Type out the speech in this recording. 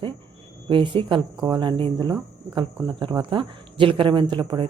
వేసి కలుపుకోవాలండి. ఇందులో కలుపుకున్న తర్వాత జీలకర్ర మెంతుల పొడి.